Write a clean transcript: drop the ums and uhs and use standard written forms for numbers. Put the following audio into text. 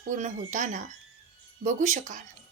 पूर्ण होताना बघू शकाल.